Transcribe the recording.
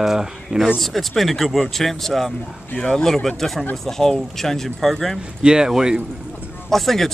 You know, it's been a good World Champs. You know, a little bit different with the whole change in program. Yeah, well, I think it's.